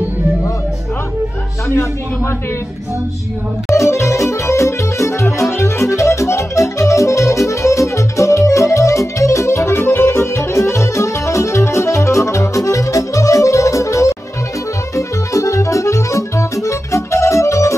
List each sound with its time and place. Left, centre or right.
1.7 s a man's voice: left
3.7 s music: left